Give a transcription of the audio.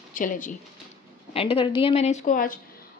चलें जी, एंड कर दिया मैंने इसको आज।